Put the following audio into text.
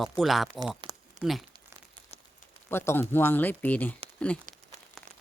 อกกุหลาบออกนี่ บ่ต้องห่วงเลยปีนี้นี่